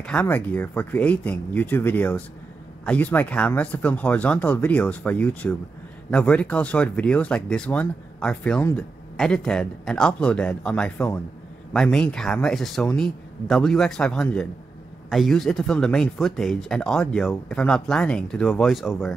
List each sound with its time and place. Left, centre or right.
0.0 s speech: centre